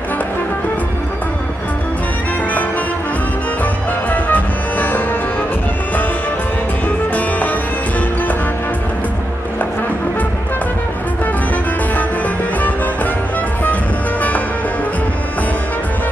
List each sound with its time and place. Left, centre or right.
4.1 s music: left
7.2 s music: left
12.5 s music: left